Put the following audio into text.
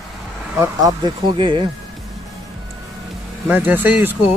और आप देखोगे मैं जैसे ही इसको